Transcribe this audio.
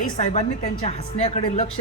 आई साहेबांनी त्यांच्या हसण्याकडे लक्ष.